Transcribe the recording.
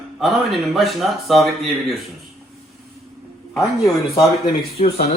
Ana menünün başına sabitleyebiliyorsunuz. Hangi oyunu sabitlemek istiyorsanız.